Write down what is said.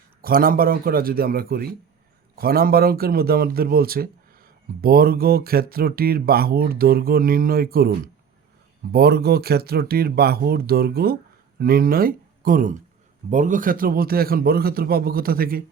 খ নাম্বার অঙ্কটা যদি আমরা করি, খ নাম্বার অঙ্কের মধ্যে আমাদের বলছে বর্গক্ষেত্রটির বাহুর দৈর্ঘ্য নির্ণয় করুন। বর্গক্ষেত্রটির বাহুর দৈর্ঘ্য নির্ণয় করুন। বর্গক্ষেত্র বলতে এখন বর্গক্ষেত্র পাবো কোথা থেকে?